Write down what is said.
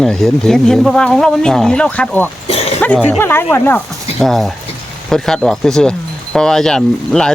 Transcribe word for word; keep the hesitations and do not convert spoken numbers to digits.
เห็น เห็นเห็นเพราะว่าของเรามันมีอีหลีเราคัดออก มันสิถึงมาหลายงวดแล้ว อ่าเพิ่นคัดออกซื่อๆเพราะว่าย่านหลาย